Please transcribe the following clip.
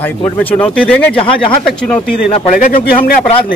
High court में चुनौती देंगे, जहां जहां तक चुनौती देना पड़ेगा, क्योंकि हमने अपराध नहीं।